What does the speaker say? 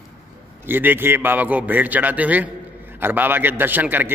ये देखिए बाबा को भेंट चढ़ाते हुए और बाबा के दर्शन करके।